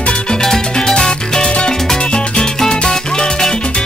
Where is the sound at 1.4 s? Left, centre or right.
Left.